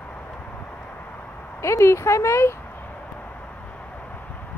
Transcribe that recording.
Indy, ga je mee?